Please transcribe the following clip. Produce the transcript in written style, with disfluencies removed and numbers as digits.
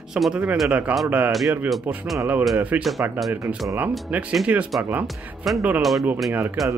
So மொத்தத்தில் இந்த காரோட ரியர் வியூ போர்ஷனும் நல்ல ஒரு ஃபீச்சர் பேக்டாகவே இருக்குன்னு சொல்லலாம். நெக்ஸ்ட் இன்டீரியர்ஸ் பார்க்கலாம். ஃப்ரண்ட் டோர் நல்லா வைட் ஓப்பனிங்காக இருக்குது.